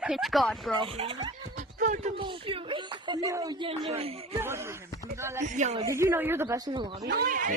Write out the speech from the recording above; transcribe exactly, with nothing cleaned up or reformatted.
Pinch God, bro. Yo, yellow. Yellow, did you know you're the best in the lobby?